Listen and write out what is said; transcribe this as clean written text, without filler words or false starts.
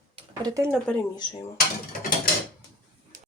Ретельно перемішуємо.